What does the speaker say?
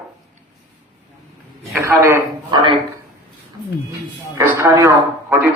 এখানে অনেক স্থানীয়।